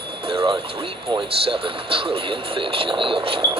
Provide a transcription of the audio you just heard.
There are 3.7 trillion fish in the ocean.